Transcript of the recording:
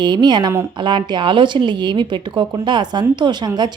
ఏమీ అనము. అలాంటి ఆలోచనలు ఏమీ పెట్టుకోకుండా సంతోషంగా.